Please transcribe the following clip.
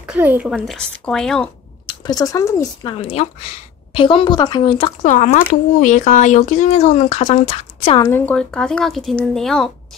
클레이로 만들었을 거예요. 벌써 3분이 지나갔네요. 100원보다 당연히 작고요. 아마도 얘가 여기 중에서는 가장 작지 않은 걸까 생각이 되는데요.